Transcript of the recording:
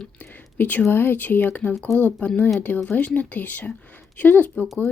Відчуваючи, як навколо панує дивовижна тиша, що заспокоює.